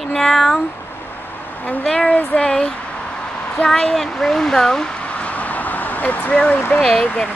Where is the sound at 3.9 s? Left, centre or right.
Centre; by 6.1 s left.